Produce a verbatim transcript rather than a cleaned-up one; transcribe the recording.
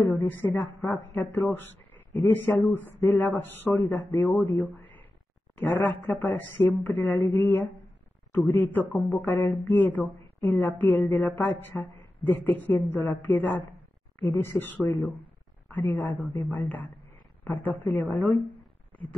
En ese naufragio atroz, en esa luz de lavas sólidas de odio que arrastra para siempre la alegría, tu grito convocará el miedo en la piel de la pacha, destejiendo la piedad en ese suelo anegado de maldad. Marta Ofelia Baloy.